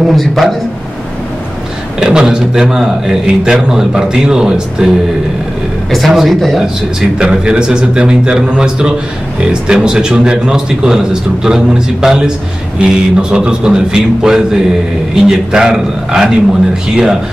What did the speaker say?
Municipales? Bueno, ese tema interno del partido, ¿Están ahorita ya? Si te refieres a ese tema interno nuestro, hemos hecho un diagnóstico de las estructuras municipales y nosotros, con el fin pues de inyectar ánimo, energía.